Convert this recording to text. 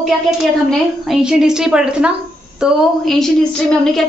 क्या क्या किया था हमने? एंशिएंट हिस्ट्री पढ़ रहे थे ना, तो एंशिएंट हिस्ट्री में हमने क्या